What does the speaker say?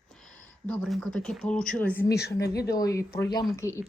Добренько, таке вийшло змішане відео і про ямки, і